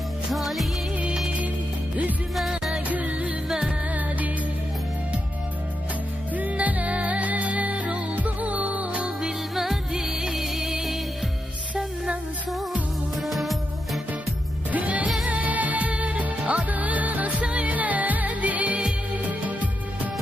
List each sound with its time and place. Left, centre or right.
0.3 s music: centre
2.9 s music: right
6.3 s music: right
9.6 s music: centre
13.2 s music: centre
14.7 s music: right